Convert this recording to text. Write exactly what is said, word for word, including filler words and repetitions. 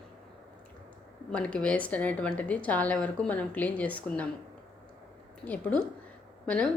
మనకి వేస్ట్ అనేటువంటిది చాలా వరకు మనం క్లీన్ చేసుకున్నాము. ఇప్పుడు మనం.